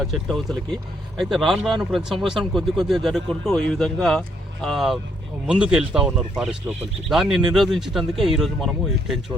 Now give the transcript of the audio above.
చెట్టు అవతలకి. అయితే రాను రాను ప్రతి సంవత్సరం కొద్ది కొద్దిగా జరుగుకుంటూ ఈ విధంగా ముందుకు వెళ్తూ ఉన్నారు ఫారెస్ట్ లోపలికి. దాన్ని నిరోధించడానికే ఈరోజు మనము ఈ ట్రెంచ్.